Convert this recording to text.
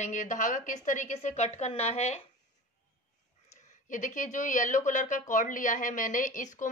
धागा किस तरीके से कट करना है, ये देखिए जो येलो कलर का कॉर्ड लिया है मैंने, इसको।